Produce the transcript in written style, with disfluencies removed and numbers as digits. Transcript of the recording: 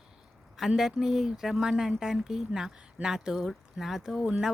అందరినీ రమ్మని అనటానికి నాతో ఉన్న.